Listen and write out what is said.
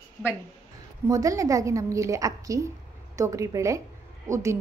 ಬನ್ನಿ. ಮೊದಲನೇದಾಗಿ ನಮಗೆ ಇಲ್ಲಿ ಅಕ್ಕಿ, ತೊಗರಿಬೇಳೆ, ಉದ್ದಿನ.